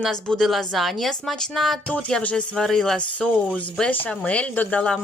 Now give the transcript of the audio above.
У нас буде лазанья смачна. Тут я вже сварила соус бешамель, додала.